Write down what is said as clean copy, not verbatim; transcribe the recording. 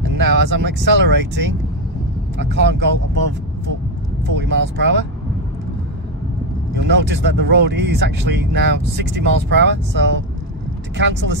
And now as I'm accelerating, I can't go above 40 miles per hour. You'll notice that the road is actually now 60 miles per hour. So to cancel the